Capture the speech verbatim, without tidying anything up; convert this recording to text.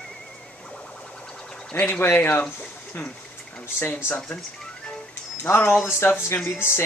Anyway, um, hmm, I was saying something. Not all the stuff is gonna be the same.